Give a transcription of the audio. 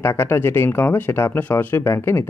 টাকাটা যেটা ইনকাম হবে সেটা আপনার সরাসরি ব্যাংকে নিতে।